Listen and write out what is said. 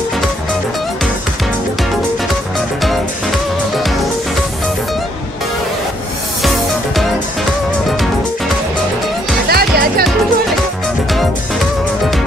हटा दिया। अच्छा तू छोड़ दे, छोड़।